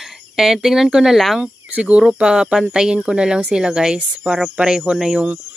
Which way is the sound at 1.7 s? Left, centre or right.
Right.